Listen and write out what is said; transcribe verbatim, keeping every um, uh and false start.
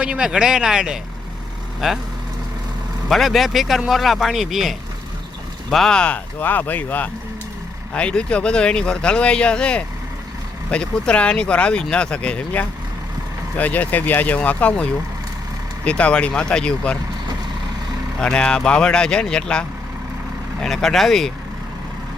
મેં ઘડે ના એડે. હા, ભલે બે ફિકર મોરલા પાણી પીએ, બસ. વાહ ભાઈ વાહ. આ ડૂચો બધો એની પર થલવાઈ જશે, પછી કૂતરા આની પર આવી જ ના શકે, સમજ્યા? તો જશે બી આજે હું અકાવું છું સીતાવાડી માતાજી ઉપર. અને આ બાવડા છે ને જેટલા એને કઢાવી.